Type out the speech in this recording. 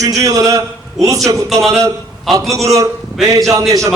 Yılını ulusça kutlamanın haklı gurur ve heyecanını yaşamak.